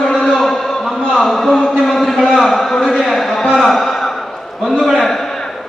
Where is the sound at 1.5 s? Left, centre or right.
Centre.